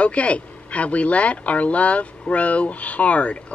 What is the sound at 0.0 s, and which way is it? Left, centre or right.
Speech, left.